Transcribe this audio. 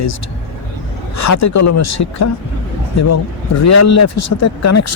হাতে কলমের শিক্ষা এবং রিয়াল লাইফের সাথে কানেকশন।